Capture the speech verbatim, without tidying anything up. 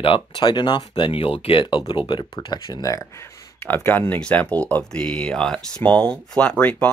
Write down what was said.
Up tight enough, then you'll get a little bit of protection there. I've got an example of the uh, small flat rate box.